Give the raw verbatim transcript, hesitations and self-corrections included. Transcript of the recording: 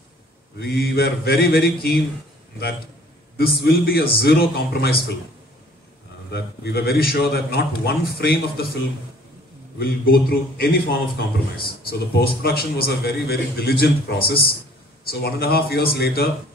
We were very, very keen that this will be a zero compromise film. Uh, that we were very sure that not one frame of the film will go through any form of compromise. So the post-production was a very, very diligent process. So one and a half years later,